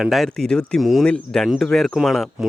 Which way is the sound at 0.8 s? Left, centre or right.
Centre.